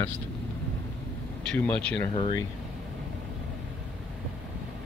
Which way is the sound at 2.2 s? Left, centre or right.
Left.